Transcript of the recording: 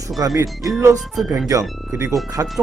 추가 및 일러스트 변경, 그리고 각종